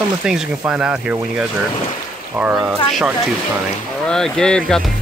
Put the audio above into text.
Some of the things you can find out here when you guys are shark tooth hunting. All right, Gabe got the